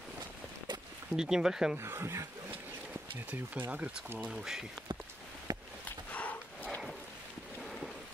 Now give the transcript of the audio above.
Jdi tím vrchem. Je teď úplně na grcku, ale hoši.